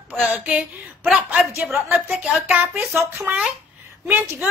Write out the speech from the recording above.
គេប្រាប់ឲ្យប្រជាពលរដ្ឋនៅផ្ទះ គេឲ្យការពារស្រុកខ្មែរមានជំងឺ។